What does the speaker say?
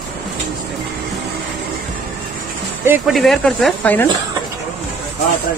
एक पट्टी वेर करचो फायनल.